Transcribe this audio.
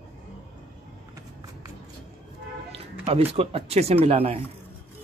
अब इसको अच्छे से मिलाना है।